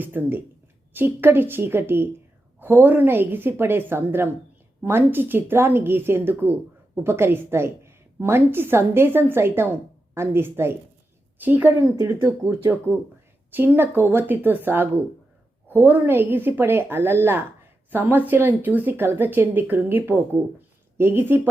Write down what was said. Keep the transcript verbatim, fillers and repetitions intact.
ఇస్తుంది. చిక్కటి చీకటి, హోరున ఎగిసిపడే సంద్రం మంచి చిత్రాన్ని గీసేందుకు ఉపకరిస్తాయి. మంచి సందేశం సైతం అందిస్తాయి. చీకటిని తిడుతూ కూర్చోకు, చిన్న కొవ్వొత్తితో సాగు. హోరున ఎగిసిపడే అలల్లా సమస్యలను చూసి కలత చెంది కృంగిపోకు. ఎగిసి.